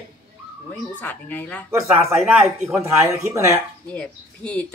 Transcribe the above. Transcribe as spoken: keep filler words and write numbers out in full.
โอ้ยหนูสาดยังไงล่ะ ก็สาดใส่หน้าอีกคนถ่ายคลิปนั่นแหละ เนี่ยพี่